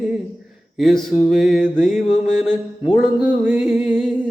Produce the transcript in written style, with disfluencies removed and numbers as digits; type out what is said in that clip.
இயேசுவே தெய்வமென முழங்குவீர்.